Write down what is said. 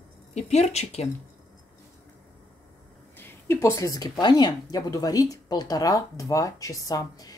И перчики. И после закипания я буду варить 1,5-2 часа.